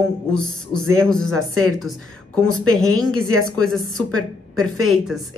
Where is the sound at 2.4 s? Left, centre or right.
Centre.